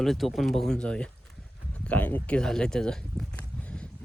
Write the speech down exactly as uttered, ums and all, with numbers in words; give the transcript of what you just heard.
तो पण बघून जाऊया काय नक्की झालंय त्याचं.